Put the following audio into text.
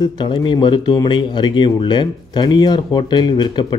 தலைமை மருத்துவமனை அருகே உள்ள தனியார் ஹோட்டலில் விற்கப்பட்ட.